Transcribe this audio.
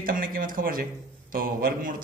તમને કિંમત ખબર છે, તો વર્ગમૂળ.